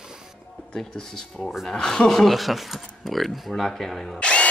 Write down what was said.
I think this is 4 now. Weird. We're not counting though.